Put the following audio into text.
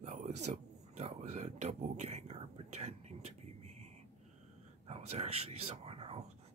That was a double ganger pretending to be me. That was actually someone else.